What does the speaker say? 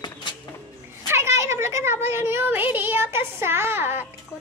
Hi guys, आप लोग के साथ न्यू वीडियो के साथ।